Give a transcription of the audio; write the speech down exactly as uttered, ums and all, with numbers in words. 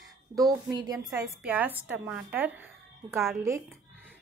दो medium size प्याज, टमाटर, गार्लिक।